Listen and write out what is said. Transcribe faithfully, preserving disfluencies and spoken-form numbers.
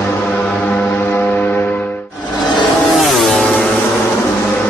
(no speech)